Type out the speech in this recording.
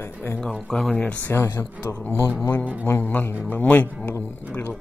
Vengo a buscar a la universidad, me siento muy, muy, muy mal, muy, muy, muy.